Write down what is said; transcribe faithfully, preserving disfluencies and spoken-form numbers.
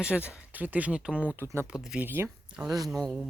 Ще три тижні тому тут на подвір'ї, але знову.